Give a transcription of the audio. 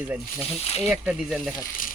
Design দেখেন, এই একটা ডিজাইন দেখাচ্ছি।